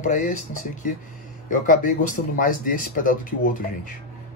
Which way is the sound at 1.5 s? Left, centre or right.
Left.